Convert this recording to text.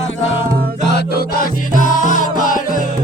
जातो काशीला बाळ.